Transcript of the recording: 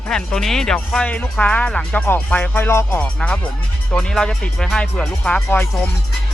แผ่นตัวนี้เดี๋ยวค่อยลูกค้าหลังจากออกไปค่อยลอกออกนะครับผมตัวนี้เราจะติดไว้ให้เผื่อลูกค้าคอยชม